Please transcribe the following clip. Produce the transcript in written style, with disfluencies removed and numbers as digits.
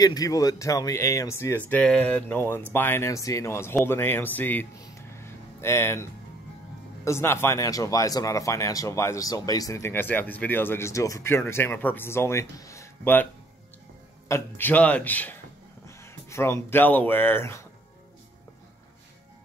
Getting people that tell me AMC is dead, no one's buying AMC, no one's holding AMC, and this is not financial advice. I'm not a financial advisor, so don't base anything I say off these videos. I just do it for pure entertainment purposes only. But a judge from Delaware